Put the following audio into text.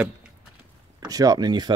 Sharpening your